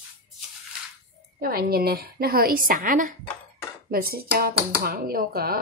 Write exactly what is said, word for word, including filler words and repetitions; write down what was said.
Các bạn nhìn nè, nó hơi ít sả đó. Mình sẽ cho tầm khoảng vô cỡ.